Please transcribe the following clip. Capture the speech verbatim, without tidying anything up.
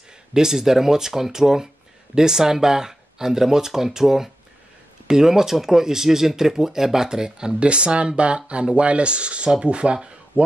This is the remote control, this soundbar and remote control. The remote control is using triple A battery, and the soundbar and wireless subwoofer.